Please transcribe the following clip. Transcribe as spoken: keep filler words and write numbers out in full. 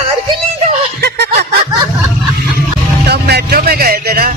तो हम मेट्रो में गए थे ना।